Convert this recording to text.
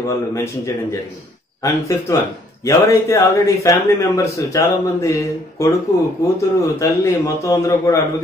వాళ్ళు మెన్షన్ చేయడం జరిగింది. And fifth one, ఎవరైతే already family members చాలా మంది కొడుకు, కూతురు, తల్లి మొత్తం అందరూ కూడా అడ్వకేట్.